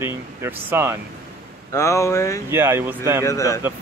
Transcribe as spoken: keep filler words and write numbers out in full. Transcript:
Their son. Oh, way. Yeah, it was them. The, the